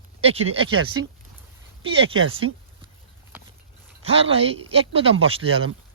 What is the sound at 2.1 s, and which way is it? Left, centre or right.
Speech, right.